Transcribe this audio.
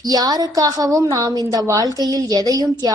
யாருக்காகவும் நாம் இந்த வாழ்க்கையில் எதையும்